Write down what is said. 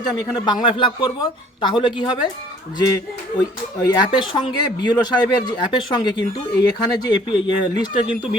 আমি এখানে Bangla fill up করবো, তাহলে কি হবে যে ওই অ্যাপের সঙ্গে বিএলও সাহেবের যে অ্যাপের সঙ্গে কিন্তু এই এখানে যে লিস্টটা কিন্তু।